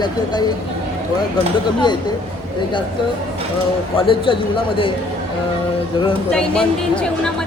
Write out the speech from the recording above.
त्याचे काही थोडा गंध कमी येते, ते जास्त कॉलेजच्या जीवनामध्ये दैनंदिन जीवनामध्ये.